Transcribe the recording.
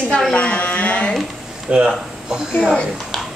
完。对啊。